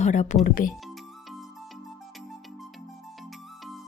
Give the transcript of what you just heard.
ধরা পড়বে।